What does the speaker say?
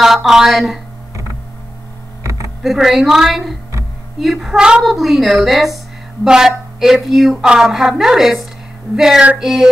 On the Grainline, you probably know this, but if you have noticed, there